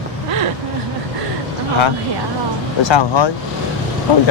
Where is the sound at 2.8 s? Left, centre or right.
Left.